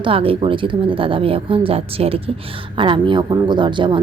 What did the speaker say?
তো আগেই করেছি, তোমাদের দাদাভাই এখন যাচ্ছে আর কি। আর আমি এখন দরজা বন্ধ।